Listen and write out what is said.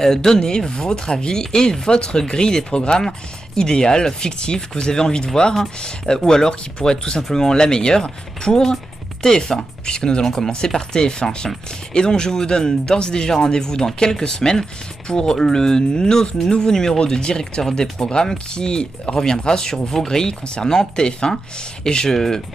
Donner votre avis et votre grille des programmes idéal, fictif, que vous avez envie de voir, ou alors qui pourrait être tout simplement la meilleure pour TF1, puisque nous allons commencer par TF1. Et donc je vous donne d'ores et déjà rendez-vous dans quelques semaines pour le nouveau numéro de directeur des programmes qui reviendra sur vos grilles concernant TF1. Et je